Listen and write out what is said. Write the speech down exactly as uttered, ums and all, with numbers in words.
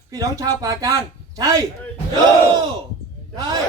พี่น้องชาวป่ากลางชัยโย ชัย